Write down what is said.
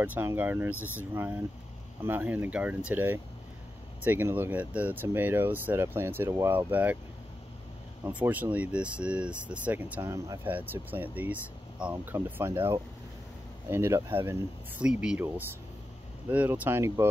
Part-time gardeners, this is Ryan. I'm out here in the garden today taking a look at the tomatoes that I planted a while back. Unfortunately, this is the second time I've had to plant these. Come to find out, I ended up having flea beetles, little tiny